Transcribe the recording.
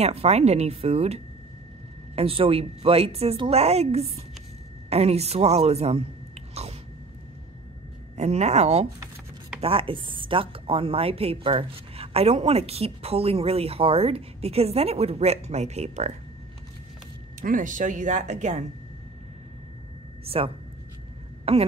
Can't find any food. And so he bites his legs and he swallows them. And now that is stuck on my paper. I don't want to keep pulling really hard because then it would rip my paper. I'm going to show you that again. So I'm going